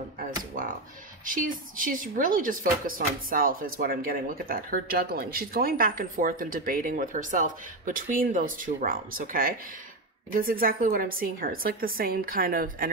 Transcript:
As well. She's really just focused on self is what I'm getting. Look at that. Her juggling. She's going back and forth and debating with herself between those two realms, okay? That's exactly what I'm seeing her. It's like the same kind of energy.